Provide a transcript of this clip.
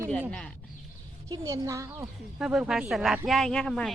เดือนน่ะ ชิ้นเนียนหนาว มาเบิ่งผักสลัดย่ายงามมาก